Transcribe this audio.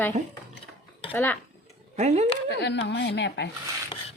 ไปละ ไปเร็ว ไปเอิ้นน้องมาให้แม่ไป